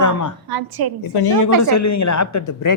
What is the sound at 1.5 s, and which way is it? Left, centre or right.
Speech, right.